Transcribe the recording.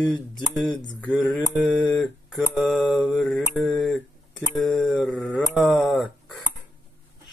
Видит грека в реке рак.